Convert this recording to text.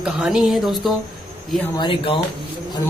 कहानी है दोस्तों, ये हमारे गांव।